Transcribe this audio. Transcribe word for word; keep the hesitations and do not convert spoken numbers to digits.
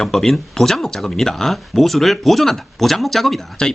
법인 보잡목 작업입니다. 모수를 보존한다. 보잡목 작업이다. 자, 이